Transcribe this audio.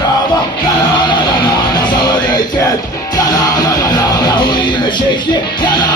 Na, na, na, na, na, na zelený květ, na, na, na, na, na, na, hulíme všichni, na, na.